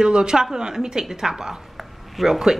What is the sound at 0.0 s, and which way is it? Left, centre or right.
A woman's voice, right.